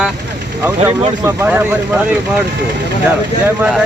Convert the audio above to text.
આવતા બ્લોગમાં પાછા ફરી મળશું. મળશું. ચાલો, જય માતા.